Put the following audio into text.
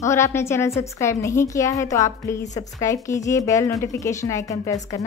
और आपने channel subscribe नहीं किया है तो आप प्लीज़ सब्सक्राइब कीजिए, bell notification icon press करना।